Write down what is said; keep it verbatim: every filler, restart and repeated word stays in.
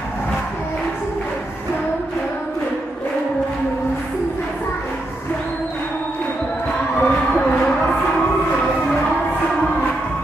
Quero te ver tocando o mundo se vai sair ganhando. Prepara o coração, emoção.